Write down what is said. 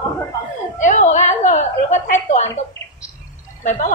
因为我跟他说，如果太短都没办法。